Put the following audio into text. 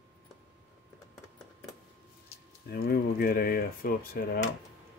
And we will get a Phillips head out.